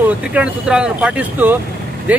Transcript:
త్రికరణ సూత్రాలను పాటిస్తూ.